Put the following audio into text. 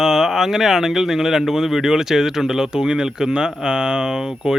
അങ്ങനെയാണെങ്കിൽ നിങ്ങൾ 2-3 വീഡിയോകൾ ചെയ്തിട്ടുണ്ടല്ലോ തൂങ്ങി നിൽക്കുന്ന കോഴി.